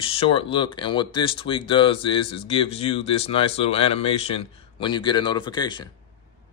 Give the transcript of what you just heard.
Short look, and what this tweak does is it gives you this nice little animation when you get a notification.